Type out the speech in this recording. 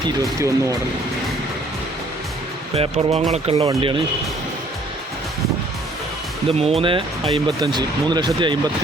21 model, paper വാങ്ങലൊക്കെ ഉള്ള വണ്ടിയാണ്. ഇത് 3.55, 3 ലക്ഷത്തി അമ്പത്തി.